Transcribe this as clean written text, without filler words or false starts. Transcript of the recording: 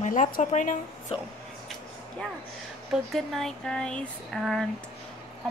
My laptop right now, so yeah. But good night, guys, and.